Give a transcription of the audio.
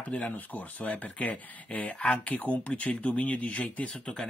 Dell'anno scorso, perché anche complice il dominio di Jaiteh sotto canestro.